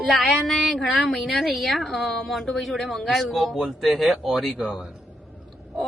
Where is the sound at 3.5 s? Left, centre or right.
Centre.